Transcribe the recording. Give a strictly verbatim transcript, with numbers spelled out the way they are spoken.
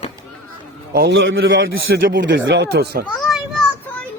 Allah ömür verdiği sürece buradayız. Rahat ol sen. Vallahi.